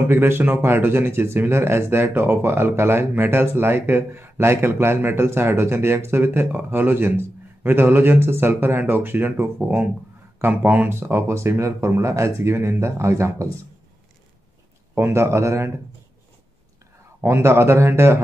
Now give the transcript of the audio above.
Configuration of hydrogen is similar as that of alkali metals. Like alkali metals, hydrogen reacts with halogens, sulfur and oxygen to form compounds of a similar formula as given in the examples. On the other hand,